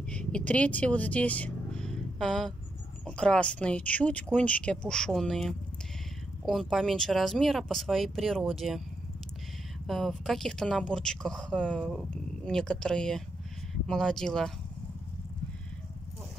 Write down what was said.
И третий вот здесь красный, чуть кончики опушенные. Он поменьше размера по своей природе. В каких-то наборчиках некоторые молодила.